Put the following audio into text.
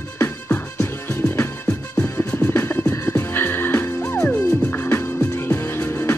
I'll take you there. I'll take you.